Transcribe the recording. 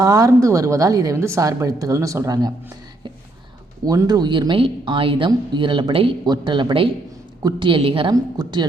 சார்ந்து வருவதால் இதை வந்து சார்பெழுத்துகள்னு சொல்கிறாங்க. ஒன்று உயிர்மை, ஆயுதம், உயிரளபடை, ஒற்றளபடை, குற்றியலிகரம், குற்றியல்.